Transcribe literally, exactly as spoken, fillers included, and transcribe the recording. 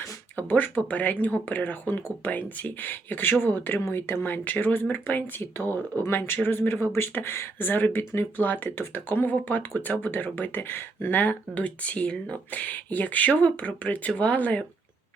Або ж попереднього перерахунку пенсії. Якщо ви отримуєте менший розмір пенсії, то менший розмір, вибачте, заробітної плати, то в такому випадку це буде робити недоцільно. Якщо ви пропрацювали